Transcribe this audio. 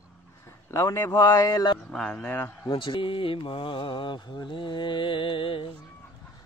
लाउने भए हान्दैन। म भुले।